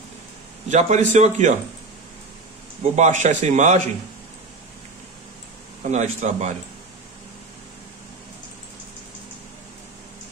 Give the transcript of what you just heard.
Já apareceu aqui, ó. Vou baixar essa imagem. Canal de trabalho.